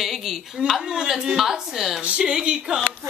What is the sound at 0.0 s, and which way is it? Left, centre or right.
Speech, centre.